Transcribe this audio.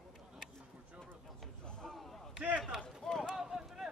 Qeta!